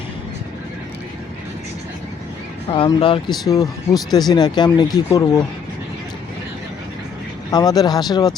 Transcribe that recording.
আমরা আর কিছু বুঝতেছি না কেমনে কি করব। আমাদের হাঁসের বাচ্চা।